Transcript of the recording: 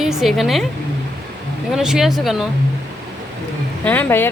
এখানে এখানে শুয়ে আছো কেন? হ্যাঁ ভাইয়া।